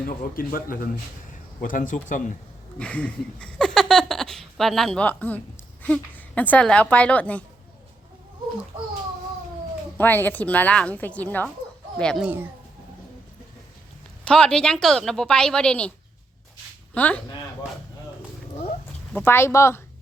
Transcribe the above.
นกเขากินเบิดเลยซั่นนี่บ่ทันสุกซ้ำนี่ วันนั้นบ่ อันสั่นแล้วเอาไปโลดนี่ ไว้นี่ก็ถิ่มละล่าไม่ไปกินดอกแบบนี้ ทอดที่ยังเกิบนะบ่ไปบ่เดี๋ยวนี้ ฮะ บ่ไปบ่